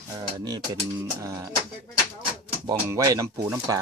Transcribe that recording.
นี่เป็น บ่องไว้น้ำปูน้ำปลา.